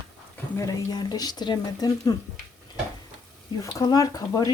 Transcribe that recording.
Kamerayı yerleştiremedim. Yufkalar kabarıyor.